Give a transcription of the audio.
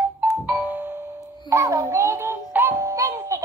Hello, baby. Let's sing together.